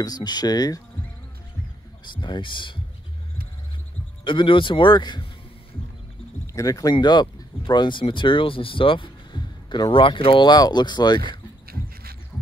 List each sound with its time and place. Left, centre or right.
0.0 s speech: left
2.1 s speech: left
4.2 s speech: left
6.4 s speech: left